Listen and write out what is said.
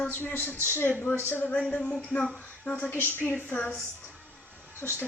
Zobaczmy jeszcze trzy, bo jeszcze będę mógł na taki Spielfest. Coś takiego.